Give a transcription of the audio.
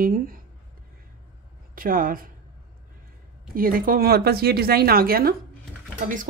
3 4। ये देखो हमारे पास ये डिज़ाइन आ गया ना। अब इसको